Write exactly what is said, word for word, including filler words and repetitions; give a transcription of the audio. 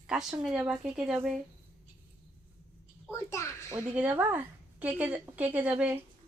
কার সঙ্গে যাবা? কে কে যাবে? ওইদিকে যাবা? কে কে কে কে যাবে?